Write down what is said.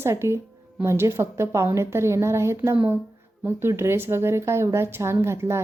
साठी म्हणजे फक्त पाहुणे तर येणार आहेत ना मग? मग तू ड्रेस वगैरे का एवढा छान घातला?